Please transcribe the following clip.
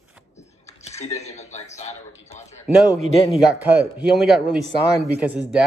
He didn't even, like, sign a rookie contract? No, he didn't. He got cut. He only got really signed because his dad.